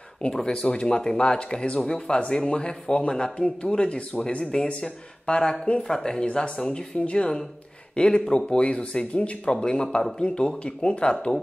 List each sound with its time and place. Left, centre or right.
0.3 s speech: centre
4.6 s speech: left
5.9 s speech: centre